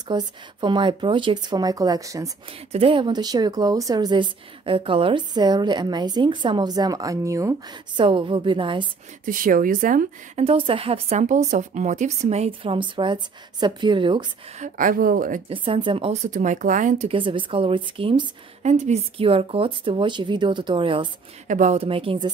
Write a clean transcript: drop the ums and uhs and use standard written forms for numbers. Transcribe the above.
For my projects, for my collections. Today I want to show you closer these colors. They are really amazing. Some of them are new, so it will be nice to show you them. And also I have samples of motifs made from threads Sapfir Lux. I will send them also to my client together with colored schemes and with QR codes to watch video tutorials about making the